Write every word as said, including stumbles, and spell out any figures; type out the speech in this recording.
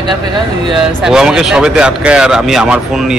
ও আমাকে সবেতে আটকায় আর আমি আমার ফোন নিয়ে।